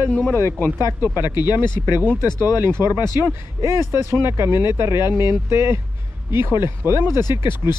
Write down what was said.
El número de contacto para que llames y preguntes toda la información. Esta es una camioneta realmente, híjole, podemos decir que exclusiva.